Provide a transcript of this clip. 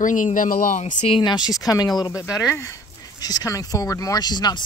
Bringing them along. See, now she's coming a little bit better. She's coming forward more. She's not